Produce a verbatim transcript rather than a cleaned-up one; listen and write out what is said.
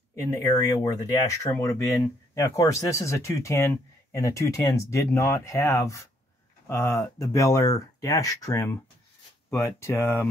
In the area where the dash trim would have been. Now, of course, this is a two ten, and the two tens did not have uh, the Bel Air dash trim, but um,